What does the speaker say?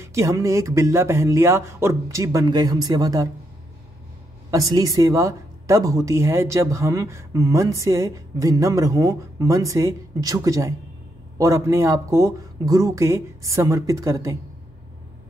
कि हमने एक बिल्ला पहन लिया और जी बन गए हम सेवादार। असली सेवा तब होती है जब हम मन से विनम्र हों, मन से झुक जाएं और अपने आप को गुरु के समर्पित कर दें।